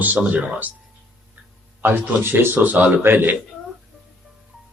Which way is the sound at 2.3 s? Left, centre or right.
Right.